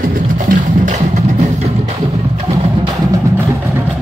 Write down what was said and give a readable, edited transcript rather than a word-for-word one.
(no speech)